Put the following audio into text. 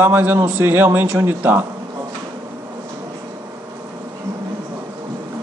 Mas eu não sei realmente onde está.